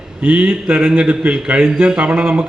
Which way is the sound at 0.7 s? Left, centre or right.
Right.